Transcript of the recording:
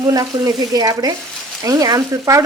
લીંબુના ફૂલની જગ્યાએ આપણે અહીં આમચૂર પાવડર.